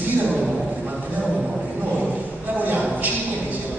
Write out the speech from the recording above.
Acquisire un immobile, mantenere un immobile, noi lavoriamo 5 mesi.